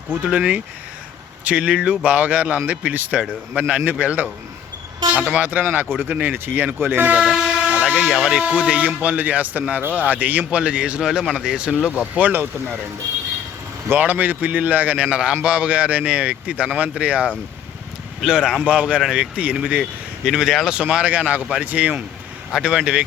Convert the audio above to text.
కూతుళ్ళని, చెల్లెళ్ళు, బావగారులు అందరూ పిలుస్తాడు. మరి నన్ను పిలడవు. అంత మాత్రాన నా కొడుకుని నేను చెయ్యి అనుకోలేను కదా. అలాగే ఎవరు ఎక్కువ దెయ్యం పనులు చేస్తున్నారో ఆ దెయ్యం పనులు చేసిన వాళ్ళు మన దేశంలో గొప్పోళ్ళు అవుతున్నారండి. గోడ మీద పిల్లిల్లాగా నిన్న రాంబాబు గారు అనే వ్యక్తి, ధన్వంతరి లో రాంబాబు గారు అనే వ్యక్తి 8 ఏళ్ల సుమారుగా నాకు పరిచయం. అటువంటి వ్యక్తి.